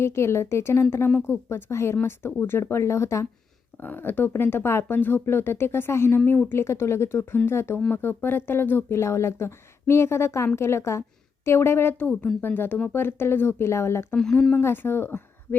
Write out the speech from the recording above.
हे केलं. त्याच्यानंतर मग खूपच बाहेर मस्त उजेड पडला होता. तोपर्यंत बाळ पण झोपलं होतं. ते कसं आहे ना, मी उठले का तो लगेच उठून जातो, मग परत त्याला झोपी लावावं लागतं. मी एखादं काम केलं का तेवढ्या वेळात तो उठून पण जातो, मग परत त्याला झोपी लावावं लागतं. म्हणून मग असं.